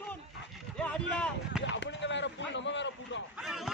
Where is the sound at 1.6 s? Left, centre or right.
Left.